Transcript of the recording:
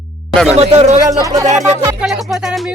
మొత్తం రోగాలు నొప్పులు తయారు చేస్తారు. తట్టుకోలేకపోతాను.